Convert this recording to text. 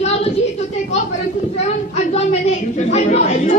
Ideology to take over and control and dominate. I know it's